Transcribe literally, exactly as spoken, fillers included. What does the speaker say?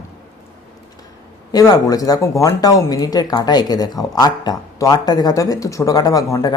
এবার বলেছে দেখো, ঘন্টা ও মিনিটের কাঁটা এঁকে দেখাও আটটা। তো আটটা দেখাতে হবে। তো ছোটো কাঁটা বা ঘন্টা।